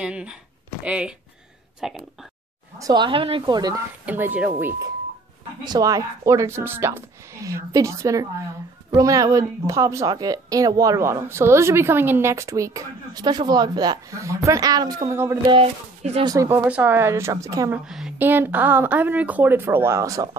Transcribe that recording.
In a second. So I haven't recorded in legit a week. So I ordered some stuff. Fidget spinner, Roman Atwood pop socket, and a water bottle. So those should be coming in next week. Special vlog for that. Friend Adam's coming over today. He's gonna sleep over. Sorry, I just dropped the camera. And I haven't recorded for a while, so.